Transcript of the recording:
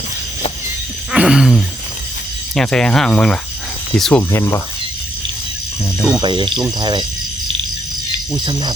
ยังใส่ห้างมึงล่ะ ที่ซุ่มเห็นบ่ ซูมไป ซูมถ่ายไป อุ้ย ซ้ำหน้า